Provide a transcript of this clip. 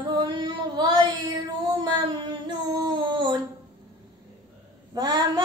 غير ممنون. فمن.